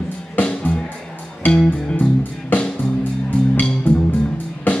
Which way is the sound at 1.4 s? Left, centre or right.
Left.